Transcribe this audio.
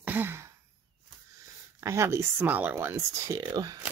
I have these smaller ones too.